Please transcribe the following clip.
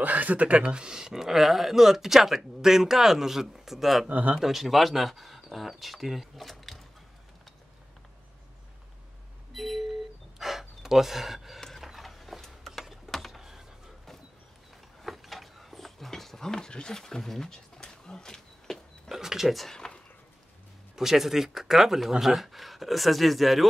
Это как, ну, отпечаток ДНК, он уже туда. Это очень важно. 4. Вот. Это вам, держите. Включается. Получается, это их корабль, он же созвездие Орион.